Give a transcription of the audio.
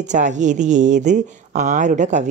ചാഹിയെ ഇത് ഏത് ആരുടെ കവിതയാണ്?